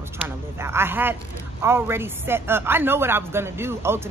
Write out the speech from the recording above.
Was trying to live out. I had already set up. I know what I was going to do ultimately.